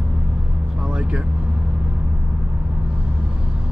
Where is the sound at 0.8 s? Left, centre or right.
Right.